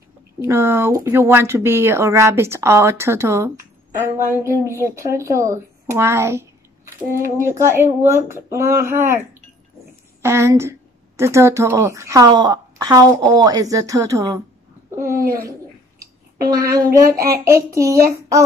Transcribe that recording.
No, you want to be a rabbit or a turtle? I want to be a turtle. Why? Because it works more hard. And the turtle, how old is the turtle? 180 years old.